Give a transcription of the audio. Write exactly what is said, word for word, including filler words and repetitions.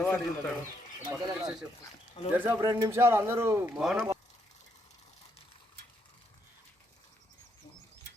జరసేపు రెండు నిమిషాలు అందరూ మౌనం.